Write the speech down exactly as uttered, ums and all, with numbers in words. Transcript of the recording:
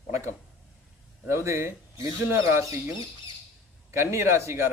வணக்கம். அதாவது மிதுன ராசியும் கன்னி ராசிக்கார.